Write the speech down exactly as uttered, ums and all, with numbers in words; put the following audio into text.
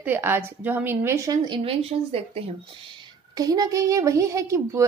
आज जो हम इन्वेंशन इन्वेंशंस देखते हैं, कहीं ना कहीं ये वही है कि।